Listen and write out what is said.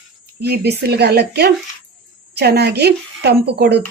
ಈ ಬಿಸಿಲುಗಾಲಕ್ಕೆ ಚೆನ್ನಾಗಿ ತಂಪು ಕೊಡುತ್ತೆ.